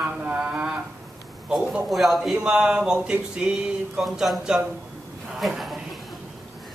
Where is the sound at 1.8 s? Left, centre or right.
Centre.